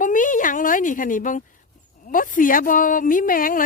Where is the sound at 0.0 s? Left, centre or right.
Left.